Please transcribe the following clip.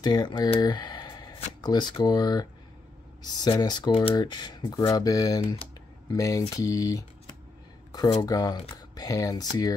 Stantler, Gliscor, Centiskorch, Grubbin, Mankey, Croagunk, Pansear.